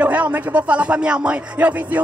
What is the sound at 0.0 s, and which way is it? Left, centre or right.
Speech, centre.